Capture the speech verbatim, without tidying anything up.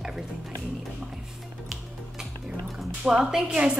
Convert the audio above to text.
Everything that you need in life. You're welcome. Well, thank you guys.